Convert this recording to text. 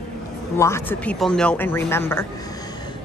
Lots of people know and remember.